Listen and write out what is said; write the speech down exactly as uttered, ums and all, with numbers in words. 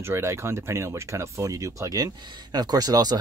Android icon, depending on which kind of phone you do plug in. And of course, it also